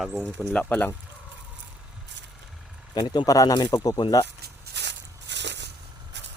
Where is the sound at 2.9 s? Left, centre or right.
Left.